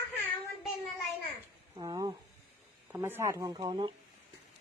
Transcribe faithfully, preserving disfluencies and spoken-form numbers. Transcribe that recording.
หางมันเป็นอะไรน่ะ อ๋อ ธรรมชาติของเขาเนาะ